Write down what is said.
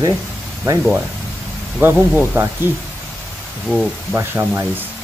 Ver? Vai embora. Agora vamos voltar aqui. Vou baixar mais.